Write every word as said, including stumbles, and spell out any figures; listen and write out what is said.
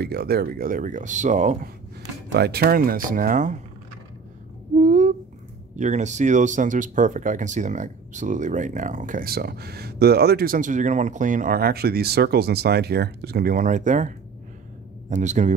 We go, there we go, there we go. So if I turn this now, whoop, you're gonna see those sensors perfect. I can see them absolutely right now. Okay, so the other two sensors you're gonna wanna clean are actually these circles inside here. There's gonna be one right there, and there's gonna be